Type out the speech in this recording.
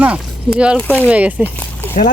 জল কমে গেছে।